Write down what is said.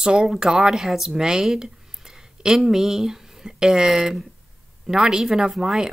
Soul God has made in me, not even of my